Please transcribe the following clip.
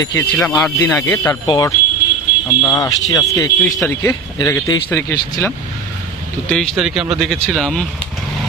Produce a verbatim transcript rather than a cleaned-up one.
দেখিয়েছিলাম আট দিন আগে, তারপর আমরা আসছি আজকে একত্রিশ তারিখে। এর আগে তেইশ তারিখে এসেছিলাম। তো তেইশ তারিখে আমরা দেখেছিলাম।